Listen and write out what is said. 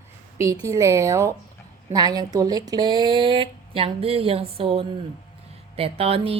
ปีที่แล้ว นางยังตัวเล็กๆ ยังดื้อยังซน แต่ตอนนี้